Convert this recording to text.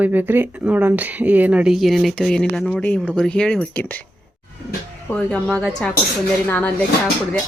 ಹೋಗ್ಬೇಕ್ರಿ. ನೋಡಣ್ರಿ ಏನು ಅಡಿಗೆ ಏನೇನೈತೋ ಏನಿಲ್ಲ ನೋಡಿ ಹುಡುಗರಿಗೆ ಹೇಳಿ ಹೋಗ್ತೀನಿ ರೀ. ಹೋಗಿ ಅಮ್ಮಾಗ ಚಹಾ ಕೊಟ್ಟು ಬಂದೆ ರೀ. ನಾನು ಅಲ್ಲೇ ಚಹಾ ಕುಡ್ದೆ.